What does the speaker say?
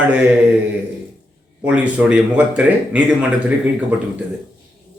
போலீஸுடைய முகத்திரை நீதிமன்றத்திலே கிழிக்கப்பட்டு விட்டது.